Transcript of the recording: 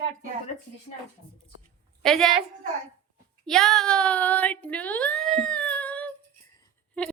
এই যে। ইয়া।